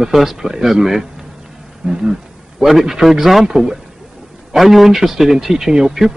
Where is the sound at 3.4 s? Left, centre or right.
Centre.